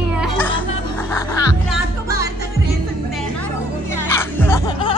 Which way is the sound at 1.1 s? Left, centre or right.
Centre.